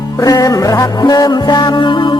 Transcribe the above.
เริ่มรักเริ่มจำ